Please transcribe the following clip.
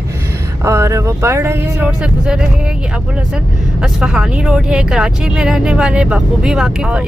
और वो पढ़ रहे हैं। इस रोड से गुजर रहे हैं, ये अबुल हसन अस्फहानी रोड है, कराची में रहने वाले बखूबी वाकिफ। और।